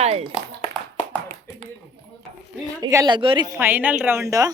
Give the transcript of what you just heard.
ಈಗ ಲಗೋರಿ final round.